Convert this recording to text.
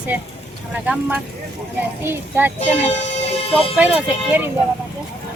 છે આપણા ગામમાં અને સીધા જ છે ને સ્ટોપ કર્યો છે કેરી લેવા માટે.